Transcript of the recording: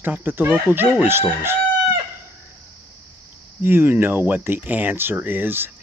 Stopped at the local jewelry stores. You know what the answer is.